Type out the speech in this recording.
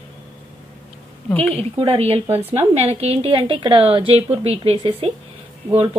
Okay, ఇది కూడా real pearls ma'am. మనకి ఏంటి అంటే ఇక్కడ జైపూర్ బీట్ వేసేసి గోల్డ్.